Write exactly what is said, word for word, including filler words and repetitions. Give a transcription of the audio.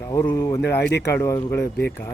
ಅವರು ಒಂದೇ I D card ಅವುಗಳು ಬೇಕಾ?